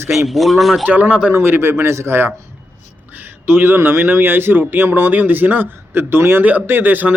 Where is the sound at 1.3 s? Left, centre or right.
Right.